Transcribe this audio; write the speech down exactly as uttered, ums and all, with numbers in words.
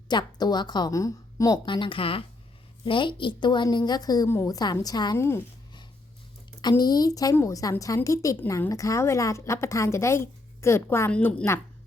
จับตัวของหมกนะคะ และอีกตัวหนึ่งก็คือหมูสามชั้น อันนี้ใช้หมูสามชั้นที่ติดหนังนะคะ เวลารับประทานจะได้เกิดความหนุบหนับ